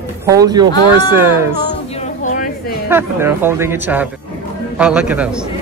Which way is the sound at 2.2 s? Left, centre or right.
Left.